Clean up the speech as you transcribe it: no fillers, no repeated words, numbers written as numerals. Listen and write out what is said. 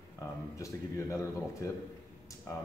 Just to give you another little tip.